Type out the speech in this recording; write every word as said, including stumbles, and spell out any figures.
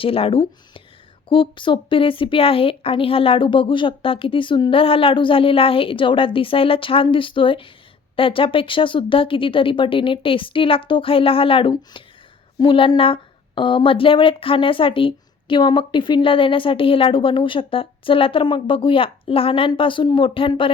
लाडू. खूप सोपी रेसिपी आहे आणि हा लाडू बघू शकता किती सुंदर हा लाडू झालेला आहे. जेवढा दिसायला छान दिसतोय त्याच्यापेक्षा सुद्धा कितीतरी पटीने टेस्टी लागतो खायला हा लाडू. मुलांना मधल्या वेळेत खाण्यासाठी किंवा मग टिफिनला देण्यासाठी हे लाडू बनवू शकता. चला तर मग बघूया लहानांपासून मोठ्यांपर्यंत.